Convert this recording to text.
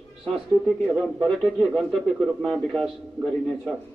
सांस्कृतिक एवं पर्यटकीय गन्तव्यको रूपमा विकास गरिनेछ।